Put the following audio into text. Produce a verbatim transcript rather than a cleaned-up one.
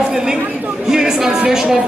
Der Linken. Hier ist ein Flashmob.